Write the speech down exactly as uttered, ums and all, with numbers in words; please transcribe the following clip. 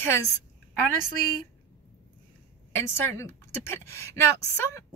Because honestly, in certain depend now some.